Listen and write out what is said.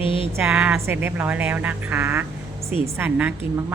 นี่จ้าเสร็จเรียบร้อยแล้วนะคะ สีสันน่ากินมากๆ